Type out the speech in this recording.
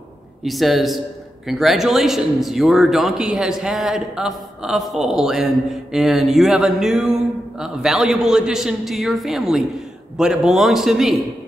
He says, congratulations, your donkey has had a foal, and you have a new valuable addition to your family, but it belongs to me.